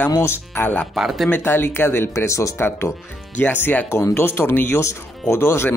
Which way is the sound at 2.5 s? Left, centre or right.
Left.